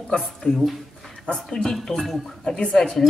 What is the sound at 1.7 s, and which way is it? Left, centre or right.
Speech, centre.